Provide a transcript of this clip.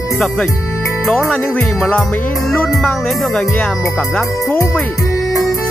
Dập dình. Đó là những gì mà loa Mỹ luôn mang đến cho người nghe một cảm giác thú vị.